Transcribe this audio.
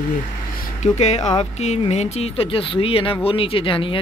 क्योंकि आपकी मेन चीज़ तो जो सुई है ना वो नीचे जानी है।